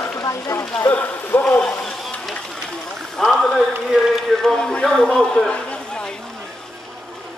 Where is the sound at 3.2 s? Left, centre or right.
Centre.